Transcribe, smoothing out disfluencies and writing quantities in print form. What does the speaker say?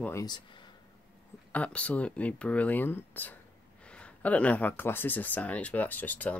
What is absolutely brilliant. I don't know if I class this as signage, but that's just telling